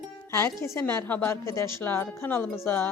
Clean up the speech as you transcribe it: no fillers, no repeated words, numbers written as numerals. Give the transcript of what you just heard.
Herkese merhaba arkadaşlar. Kanalımıza